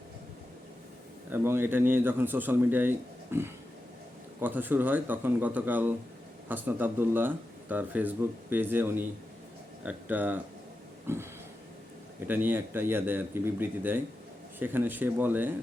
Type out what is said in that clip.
এবং এটা নিয়ে যখন সোশ্যাল মিডিয়ায় কথা শুরু হয়, তখন গতকাল হাসনাত আবদুল্লাহ তার ফেসবুক পেজে উনি একটা এটা নিয়ে একটা ইয়া দেয় আর কি, বিবৃতি দেয়। সেখানে সে বলে।